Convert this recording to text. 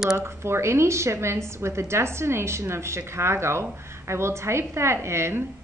Look for any shipments with a destination of Chicago. I will type that in.